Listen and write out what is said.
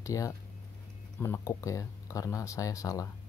Dia menekuk ya, karena saya salah.